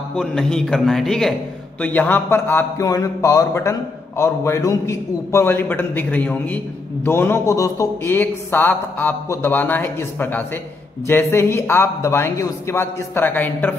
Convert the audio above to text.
आपको नहीं करना है, ठीक है। तो यहाँ पर आपके मोबाइल में पावर बटन और वॉल्यूम की ऊपर वाली बटन दिख रही होंगी, दोनों को दोस्तों एक साथ आपको दबाना है इस प्रकार से। जैसे ही आप दबाएंगे उसके बाद इस तरह का इंटरफेस।